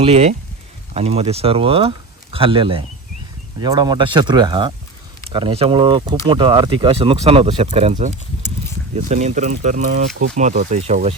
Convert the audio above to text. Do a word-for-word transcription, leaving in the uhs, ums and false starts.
चांगली आहे आणि मध्ये सर्व खाल्लेलं आहे. म्हणजे एवढा मोठा शत्रू आहे हा, कारण याच्यामुळं खूप मोठं आर्थिक असं नुकसान होतं शेतकऱ्यांचं. याचं नियंत्रण करणं खूप महत्त्वाचं आहे शेवगा.